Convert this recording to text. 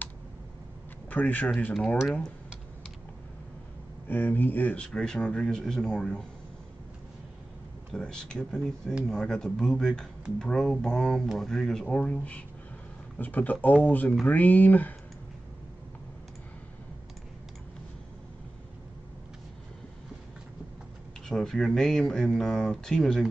Pretty sure he's an Oriole. And he is. Grayson Rodriguez is an Oriole. Did I skip anything? No, I got the Bubic, Bro, Bomb, Rodriguez, Orioles. Let's put the O's in green. So if your name and team is in